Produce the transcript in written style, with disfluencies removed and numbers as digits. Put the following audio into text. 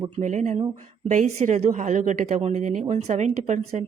ಬಿಟ್ಮೇಲೆ ನಾನು ಬೇಯಿಸಿರೋದು ಆಲೂಗಡ್ಡೆ ತೊಗೊಂಡಿದ್ದೀನಿ. ಒಂದು 70%